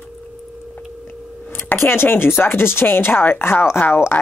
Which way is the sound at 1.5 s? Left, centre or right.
Left.